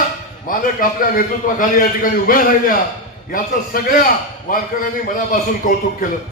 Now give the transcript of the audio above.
मालक आपल्या नेतृत्वाखाली या ठिकाणी उभ्या राहिल्या, याचं सगळ्या वारकऱ्यांनी मनापासून कौतुक केलं.